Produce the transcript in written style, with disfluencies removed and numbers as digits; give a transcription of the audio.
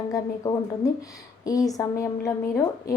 మీకు ఉంటుంది. ఈ సమయంలో మీరు.